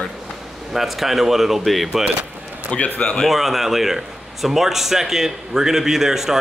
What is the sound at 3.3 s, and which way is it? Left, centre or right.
A man's voice, centre.